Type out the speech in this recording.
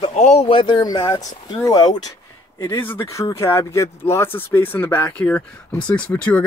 The all-weather mats throughout. It is the crew cab. You get lots of space in the back here. I'm 6'2". I